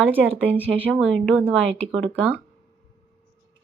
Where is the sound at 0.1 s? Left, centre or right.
Centre.